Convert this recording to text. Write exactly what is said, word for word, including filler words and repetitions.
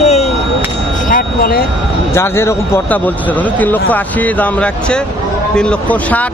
ষাট বলে। যার যেরকম পর্তা বলতেছে দর্শক, তিন লক্ষ আশি দাম রাখছে, তিন লক্ষ ষাট।